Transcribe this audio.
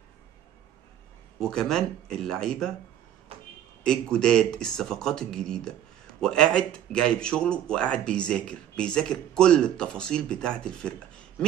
وكمان اللعيبة الجداد، الصفقات الجديدة، وقاعد جايب شغله وقاعد بيذاكر كل التفاصيل بتاعه الفرقة.